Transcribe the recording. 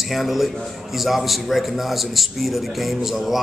Handled it. He's obviously recognizing the speed of the game is a lot.